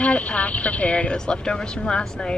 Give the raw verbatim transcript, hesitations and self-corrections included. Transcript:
I had it packed, prepared. It was leftovers from last night.